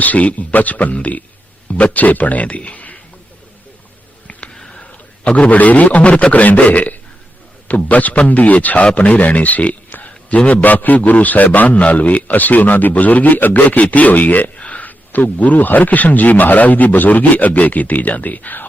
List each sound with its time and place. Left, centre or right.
0.0 s a man's voice: left
4.3 s a sound: left
5.2 s a man's voice: left